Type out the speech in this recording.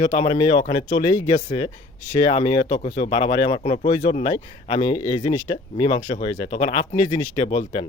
যেহেতু আমার মেয়ে ওখানে চলেই গেছে, সে আমি এত কিছু বাড়াবাড়ি আমার কোনো প্রয়োজন নাই, আমি এই জিনিসটা মীমাংসা হয়ে যায়। তখন আপনি জিনিসটা বলতেন।